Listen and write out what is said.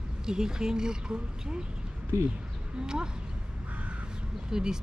Ti. To this.